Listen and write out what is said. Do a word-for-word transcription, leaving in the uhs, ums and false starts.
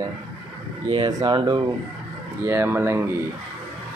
ये है सांडू, ये है मलंगी।